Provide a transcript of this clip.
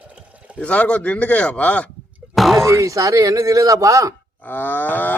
ఈసారి కొంచెం దిండుకయ్యా. ఈసారి ఎన్ని తెలియదాపా.